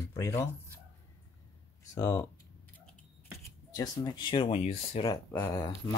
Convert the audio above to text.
Brittle. So just make sure when you set up.